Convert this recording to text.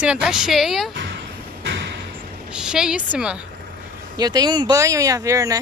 Piscina tá cheia. Cheíssima. E eu tenho um banho em haver, né?